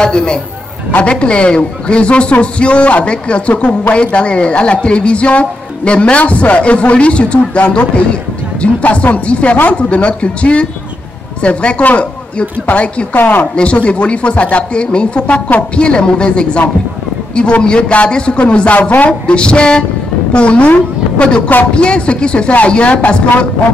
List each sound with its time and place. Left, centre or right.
0.0 s a man's voice: centre
13.1 s speech: left
13.6 s a man's voice: left
18.8 s speech: left
19.0 s a man's voice: left
21.7 s a man's voice: left